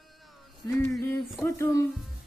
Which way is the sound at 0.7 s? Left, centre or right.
Centre.